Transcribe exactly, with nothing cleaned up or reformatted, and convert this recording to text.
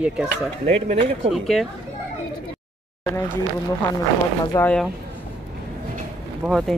ये कैसा है। प्लेट में नहीं रखोगे? ठीक है जी, बुंदो खान में बहुत मज़ा आया, बहुत।